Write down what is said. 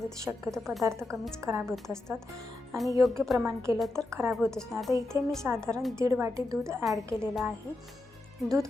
शक्यतो पदार्थ कमीच खराब होत असतात आणि योग्य प्रमाण केलं तर खराब होतच नाही. आता इथे मी साधारण 1.5 वाटी दूध ॲड केलेलं आहे. दूध.